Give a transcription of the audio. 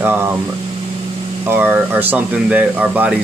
are something that our bodies